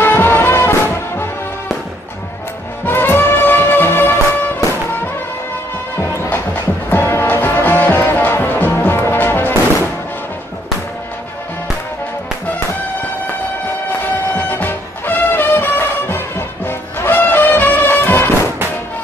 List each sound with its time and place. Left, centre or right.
0.0 s music: left
2.8 s music: left
5.9 s music: left
14.3 s music: left